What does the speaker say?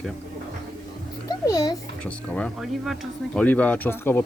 Co tam jest? Czosnkowe. Oliwa, czosnek. Oliwa czosnkowo.